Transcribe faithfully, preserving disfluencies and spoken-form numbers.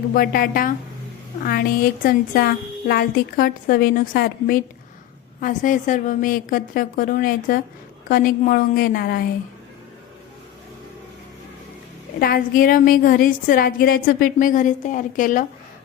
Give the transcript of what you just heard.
बटाटा आणि एक चमचा लाल तिखट, चवीनुसार मीठ, असं हे सर्व मी एकत्र करून याचं कणिक मळून घेणार आहे. राजगिरा मी घरीच, राजगिऱ्याचं पीठ मी घरीच तयार केलं.